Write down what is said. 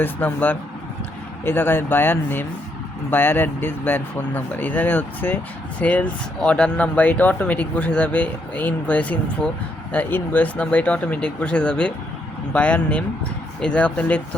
Number, এই জায়গায় buyer name, buyer address, buyer phone number. এই জায়গায় হচ্ছে sales order number, এটা অটোমেটিক বসে যাবে। Invoice info, invoice number, এটা অটোমেটিক বসে যাবে। বায়ার নেম, এই জায়গায় আপনার লিখতে।